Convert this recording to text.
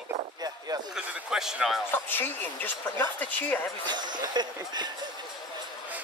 Yeah, yes. Because of the question I asked. Stop cheating. Just play. You have to cheat at everything.